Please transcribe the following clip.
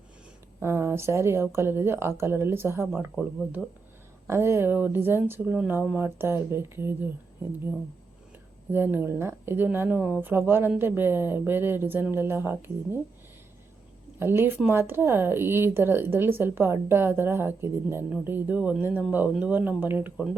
ಸ್ಯಾರಿ ಯಾವ ಕಲರ್ ಇದೆ ಆ ಕಲರಲ್ಲಿ ಸಹ ಮಾಡ್ಕೊಳ್ಬೋದು. ಅಂದರೆ ಡಿಸೈನ್ಸ್ಗಳು ನಾವು ಮಾಡ್ತಾ ಇರಬೇಕು. ಇದು ಇದು ಡಿಸೈನ್ಗಳನ್ನ. ಇದು ನಾನು ಫ್ಲವರ್ ಅಂದರೆ ಬೇರೆ ಡಿಸೈನ್ಗಳೆಲ್ಲ ಹಾಕಿದ್ದೀನಿ. ಲೀಫ್ ಮಾತ್ರ ಈ ಥರ ಇದರಲ್ಲಿ ಸ್ವಲ್ಪ ಅಡ್ಡ ಥರ ಹಾಕಿದ್ದೀನಿ ನಾನು. ನೋಡಿ, ಇದು ಒಂದೇ ನಂಬರ್, 1.5 ನಂಬರ್ ಇಟ್ಕೊಂಡು.